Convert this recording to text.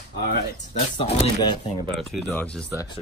All right, that's the only bad thing about two dogs is the extra.